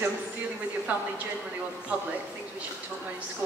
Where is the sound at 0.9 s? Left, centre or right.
Centre.